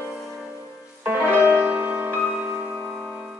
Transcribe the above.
(no speech)